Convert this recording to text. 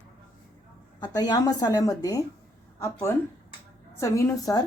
आता या मसाल्यामध्ये आपण चवीनुसार.